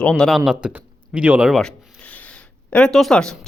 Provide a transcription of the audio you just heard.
Onları anlattık. Videoları var. Evet dostlar.